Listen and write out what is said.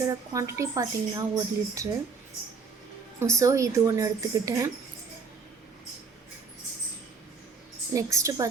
இதோட குவான்டிட்டி பார்த்தீங்கன்னா 1 litre. So இது ஒன்று எடுத்துக்கிட்டேன். நெக்ஸ்ட்டு.